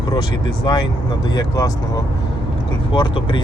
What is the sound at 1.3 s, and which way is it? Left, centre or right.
Speech, centre.